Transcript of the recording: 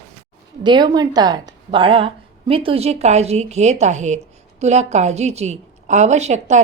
देव म्हणतात, बाळा, मी तुझी काळजी घेत आहे, तुला काळजीची आवश्यकता.